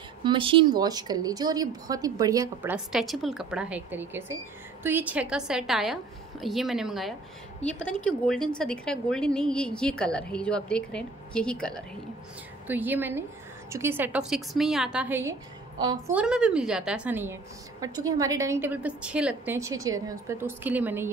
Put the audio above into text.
Machine wash कर लीजिए। और ये बहुत ही बढ़िया कपड़ा, स्ट्रेचेबल कपड़ा है एक तरीके से। तो ये 6 का सेट आया, ये मैंने मंगाया। ये पता नहीं क्यों गोल्डन सा दिख रहा है, गोल्डन नहीं, ये कलर है, ये जो आप देख रहे हैं ना यही कलर है ये। तो ये मैंने, चूँकि सेट ऑफ 6 में ही आता है ये, और 4 में भी मिल जाता है, ऐसा नहीं है, बट चूँकि हमारे डाइनिंग टेबल पे 6 लगते हैं, 6 चेयर हैं उस पर, तो उसके लिए मैंने ये।